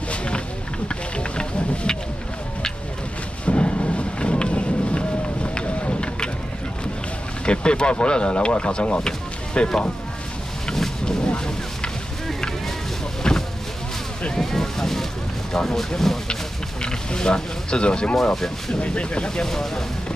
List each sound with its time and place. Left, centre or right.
0.1 s a sound: left
3.4 s a sound: left
7.4 s speech: left
10.7 s a sound: centre
13.2 s vehicle: centre
14.3 s boat: centre
15.5 s speech: centre
16.8 s speech: left
18.3 s speech: centre
18.8 s speech: left
19.4 s speech: centre